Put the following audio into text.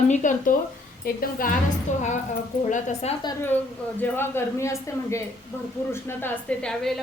कमी करतो, एकदम गार असतो हा कोहळा तसा. तर जेव्हा गरमी असते, म्हणजे भरपूर उष्णता असते, त्यावेळेला.